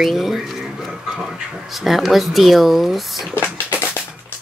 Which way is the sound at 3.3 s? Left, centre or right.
Left.